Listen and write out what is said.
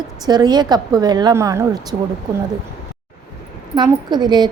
ചെറിയ കപ്പ് വെള്ളമാണ് ഒഴിച്ചു കൊടുക്കുന്നത്. നമുക്കിതിലേക്ക്.